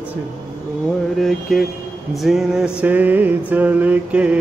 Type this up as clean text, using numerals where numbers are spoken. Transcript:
उम्र के जिन से जल के।